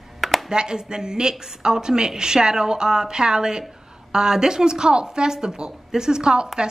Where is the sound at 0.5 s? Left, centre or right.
Centre.